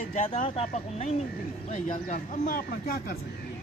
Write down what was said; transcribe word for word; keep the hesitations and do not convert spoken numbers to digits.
जायदाद आपा को नहीं मिलती। भाई यार गाल अम्मा अपना क्या कर सकती है?